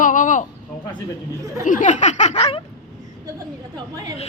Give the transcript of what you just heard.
เว้าเว้า ของข้าสิเป็นอยู่ดี แล้วจะมีกระเถาไม่ให้